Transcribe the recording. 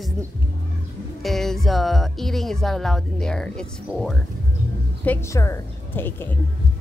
Eating is not allowed in there. It's for picture taking.